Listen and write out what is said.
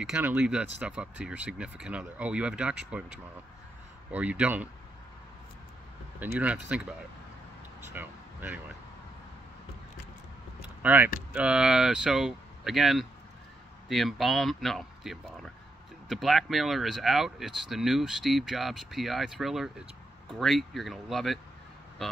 You kind of leave that stuff up to your significant other. Oh, you have a doctor's appointment tomorrow. Or you don't. And you don't have to think about it. So, anyway. All right. So, again, the Embalmer. The Blackmailer is out. It's the new Steve Jobs PI thriller. It's great. You're going to love it.